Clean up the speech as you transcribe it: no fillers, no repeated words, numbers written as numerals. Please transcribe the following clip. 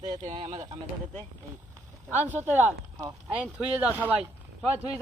আমাদের এই। আনছো তো আন। হ্যাঁ। আইন থুয়ে যাও সবাই, সবাই থুয়ে।